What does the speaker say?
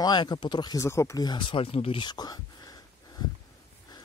Яка потрохи захоплює асфальтну доріжку.